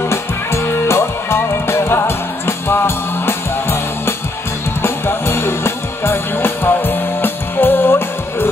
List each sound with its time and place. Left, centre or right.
0.1 s music: left